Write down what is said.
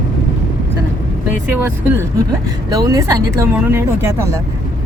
चला, पैसे वसूल. लवने सांगितलं म्हणून हे डोक्यात आलं.